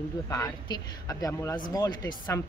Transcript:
In due parti abbiamo la svolta e San